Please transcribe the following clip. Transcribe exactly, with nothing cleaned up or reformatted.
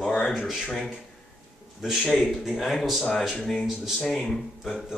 Enlarge or shrink the shape, the angle size remains the same, but the